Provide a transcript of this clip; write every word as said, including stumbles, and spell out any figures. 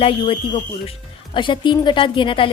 युवती व पुरुष अशा तीन गटात घेण्यात आले.